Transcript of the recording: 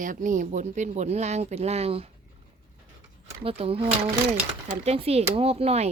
แบบนี้บนเป็นบนล่างเป็นล่าง บ่ต้องห่วงเลยขันจังสี่ก็งบหน่อย